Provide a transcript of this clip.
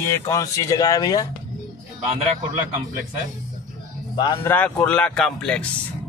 ये कौन सी जगह है भैया? बांद्रा कुर्ला कॉम्प्लेक्स है। बांद्रा कुर्ला कॉम्प्लेक्स।